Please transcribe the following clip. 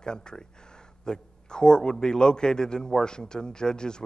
Country. The court would be located in Washington. Judges